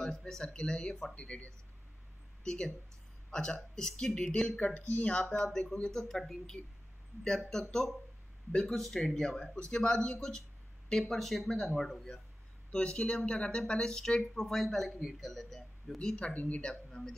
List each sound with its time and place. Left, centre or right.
0.0 s speech: centre
2.4 s speech: centre
12.7 s speech: left; by 16.0 s centre
16.0 s speech: centre
17.0 s speech: centre